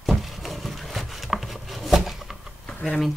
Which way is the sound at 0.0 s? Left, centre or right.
Centre.